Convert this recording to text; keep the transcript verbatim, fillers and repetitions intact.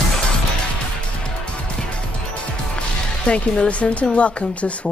Thank you, Millicent, and welcome to Sports.